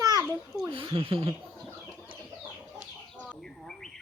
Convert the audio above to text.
กล้าไปพูดนะ